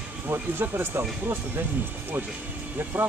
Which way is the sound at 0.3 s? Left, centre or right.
Right.